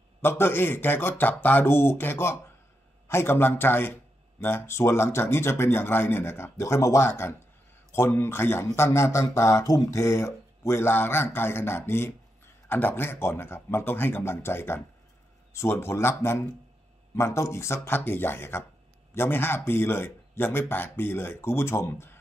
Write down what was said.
ดร.เอแกก็จับตาดูแกก็ ให้กำลังใจนะส่วนหลังจากนี้จะเป็นอย่างไรเนี่ยนะครับเดี๋ยวค่อยมาว่ากัน คนขยันตั้งหน้าตั้งตาทุ่มเทเวลาร่างกายขนาดนี้ อันดับแรกก่อนนะครับมันต้องให้กำลังใจกัน ส่วนผลลัพธ์นั้น มันต้องอีกสักพักใหญ่ๆครับยังไม่5 ปีเลยยังไม่8 ปีเลยคุณผู้ชม